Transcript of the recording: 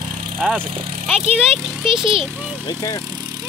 Isaac. Ecky, look, fishy. Be careful.